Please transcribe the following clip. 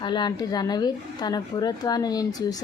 అలాంటి రణవీర్ తన క్రూరత్వాన్ని నేను చూశాను.